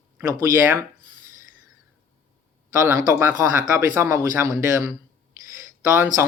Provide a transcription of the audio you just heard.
หลวงปู่แย้ม ตอนหลังตกมาคอหักก็เอาไปซ่อมมาบูชาเหมือนเดิม ตอน